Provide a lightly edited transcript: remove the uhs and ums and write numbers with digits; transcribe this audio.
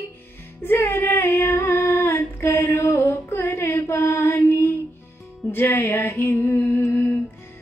जरा याद करो कुर्बानी। जय हिंद।